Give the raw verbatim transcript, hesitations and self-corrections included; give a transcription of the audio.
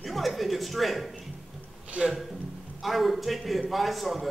You might think it's strange that I would take the advice on the